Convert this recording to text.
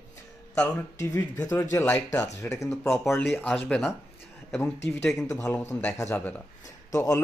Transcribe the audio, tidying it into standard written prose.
তার মানে টিভির ভেতরের যে লাইটটা আছে সেটা কিন্তু প্রপারলি আসবে না এবং টিভিটা কিন্তু ভালো মতন দেখা যাবে না। তো।